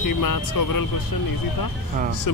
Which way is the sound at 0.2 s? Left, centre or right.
Left.